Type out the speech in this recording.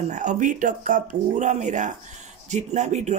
अभी तक का पूरा मेरा जितना भी।